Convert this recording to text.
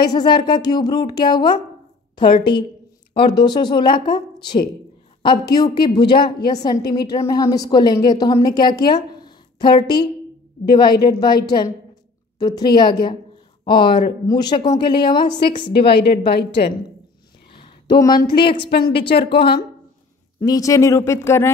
27,000 का cube root क्या हुआ? 30 और 216 का 6। अब क्यूब की भुजा या सेंटीमीटर में हम इसको लेंगे तो हमने क्या किया, 30 डिवाइडेड बाई 10 तो 3 आ गया, और मूषकों के लिए हुआ 6 डिवाइडेड बाई 10। तो मंथली एक्सपेंडिचर को हम नीचे निरूपित कर रहे हैं।